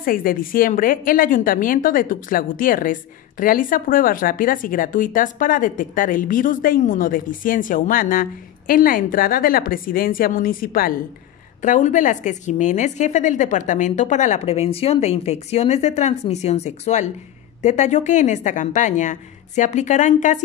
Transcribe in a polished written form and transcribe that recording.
6 de diciembre, el Ayuntamiento de Tuxtla Gutiérrez realiza pruebas rápidas y gratuitas para detectar el virus de inmunodeficiencia humana en la entrada de la presidencia municipal. Raúl Velázquez Jiménez, jefe del Departamento para la Prevención de Infecciones de Transmisión Sexual, detalló que en esta campaña se aplicarán casi